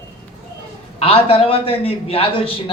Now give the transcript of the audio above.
ఆ తర్వాత నీ వ్యాధి వచ్చిన.